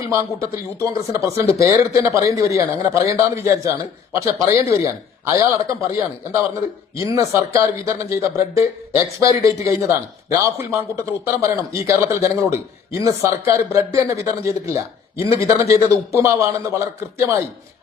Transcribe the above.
Mamkootathil youth കോൺഗ്രസിന്റെ president പേരെടുത്ത് തന്നെ പറയേണ്ടി വരികയാണ്. അങ്ങനെ പറയേണ്ടെന്ന് വിചാരിച്ചാണ്, പക്ഷെ പറയേണ്ടി വരികയാണ്. അയാളടക്കം പറയാണ്. എന്താ പറഞ്ഞത്? ഇന്ന് സർക്കാർ വിതരണം ചെയ്ത bread expiry date കഴിഞ്ഞതാണ്. രാഹുൽ മാങ്കൂട്ടത്തിൽ ഉത്തരം പറയണം ഈ കേരളത്തിലെ ജനങ്ങളോട്. ഇന്ന് സർക്കാർ ബ്രെഡ് തന്നെ വിതരണം ചെയ്തിട്ടില്ല. ഇന്ന് വിതരണം ചെയ്തത് ഉപ്പുമാവാണെന്ന് വളരെ കൃത്യമായി.